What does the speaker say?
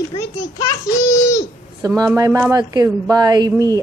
Birthday, Cassie! So my mama can buy me.